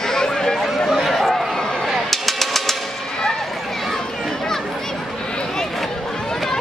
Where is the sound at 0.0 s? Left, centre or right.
Centre.